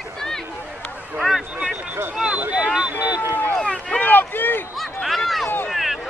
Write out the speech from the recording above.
Come on, D!